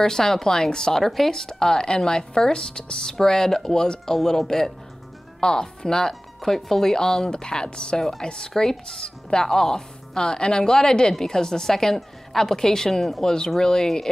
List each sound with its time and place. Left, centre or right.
0.0 s speech: centre
1.0 s speech: centre